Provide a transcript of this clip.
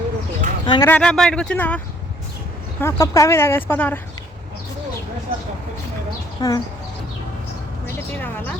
రా రా బయటకు వచ్చిందావా? కప్పు కాఫీ తాగేసిపోదాం రా. టీ తాగాలా?